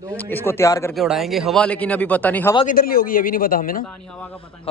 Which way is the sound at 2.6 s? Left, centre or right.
Left.